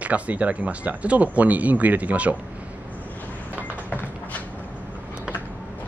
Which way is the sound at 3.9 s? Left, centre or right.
Left.